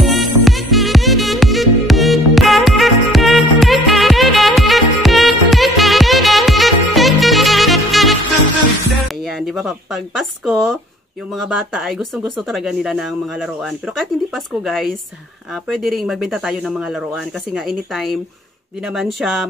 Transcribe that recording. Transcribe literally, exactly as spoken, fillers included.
Ayan, di ba pag Pasko, yung mga bata ay gustong-gusto talaga nila ng mga laruan. Pero kahit hindi Pasko guys, uh, pwede ring magbenta tayo ng mga laruan kasi nga anytime, di naman siya.